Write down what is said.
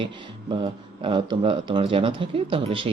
বা তোমার জানা থাকে, তাহলে সেই।